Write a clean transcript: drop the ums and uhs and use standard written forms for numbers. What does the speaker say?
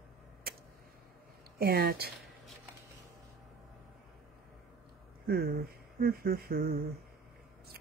At